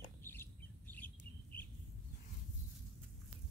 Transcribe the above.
(no speech)